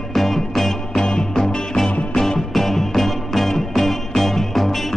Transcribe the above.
(no speech)